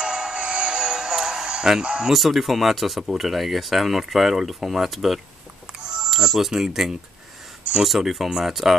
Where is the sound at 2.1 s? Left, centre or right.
Centre.